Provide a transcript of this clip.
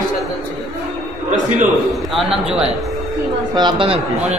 7 জন ছিল। ওরা ছিল। আমার নাম জোয়ার। আপনার নাম কি?